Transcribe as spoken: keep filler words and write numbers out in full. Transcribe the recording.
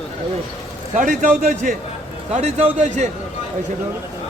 साडे चौदाशे, साडे चौदाशे. पैसे.